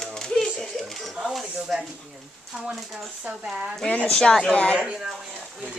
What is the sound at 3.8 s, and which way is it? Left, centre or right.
Speech, left.